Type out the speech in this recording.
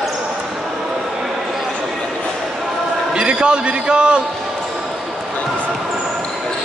Biri kal, biri kal.